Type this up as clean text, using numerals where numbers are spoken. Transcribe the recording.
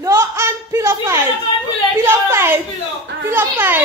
No, and pillow fight. Pillow fight. Pillow fight.